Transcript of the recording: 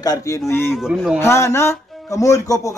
Quartier ɗo yeeyugol. Ɗum ɗon haana ka moodi koppo.